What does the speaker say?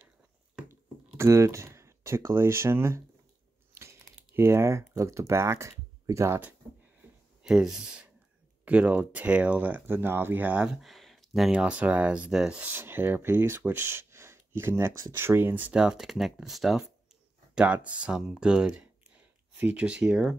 Good articulation. Here, look at the back. We got his good old tail that the Na'vi have. Then he also has this hairpiece, which he connects the tree and stuff to connect the stuff. Got some good features here.